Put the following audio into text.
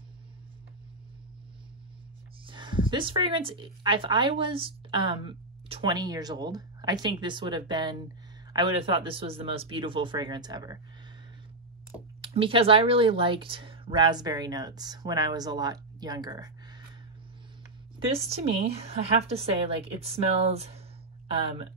This fragrance, if I was 20 years old, I think this would have been, I would have thought this was the most beautiful fragrance ever. Because I really liked raspberry notes when I was a lot younger. This to me, I have to say, like, it smells